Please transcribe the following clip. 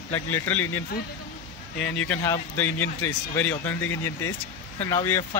Like literally Indian food, and you can have the Indian taste, very authentic Indian taste. And now we have